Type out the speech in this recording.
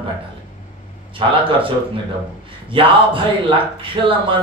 పెట్టాలి. చాలా ఖర్చు అవుతుంది డబ్బు. 50 లక్షల మంది.